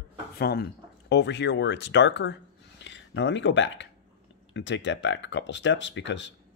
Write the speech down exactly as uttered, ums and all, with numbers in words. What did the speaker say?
From over here where it's darker. Now let me go back and take that back a couple steps because